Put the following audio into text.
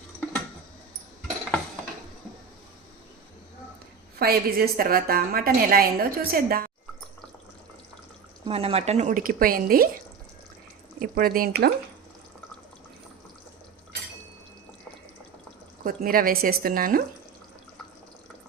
5 whistles తర్వాత mutton ఎలా అయిందో చూసేద్దాం. మన మటన్ ఉడికిపోయింది. ఇప్పుడు దీంట్లో కొత్తిమీర వేసేస్తున్నాను.